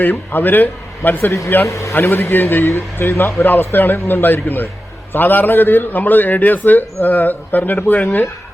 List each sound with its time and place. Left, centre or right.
0.0 s a man's voice: left
1.6 s a man's voice: left
2.0 s a man's voice: left